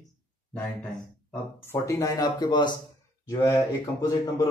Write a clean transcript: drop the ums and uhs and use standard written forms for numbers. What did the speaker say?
9 time. अब 49 आपके पास जो है एक कंपोजिट नंबर।